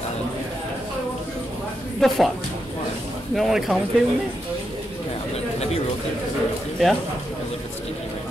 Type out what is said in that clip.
The fuck? You don't want to commentate with me? Yeah, can I be real with you? Yeah? I'm a little bit stinky right.